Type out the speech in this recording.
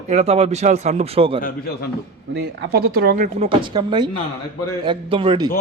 এটা তো আবার বিশাল সানরুফ সহকারে। হ্যাঁ, বিশাল সানরুফ। মানে আপাতত রঙের কোনো কাজ কাম নাই। না না, একবারে একদম রেডি।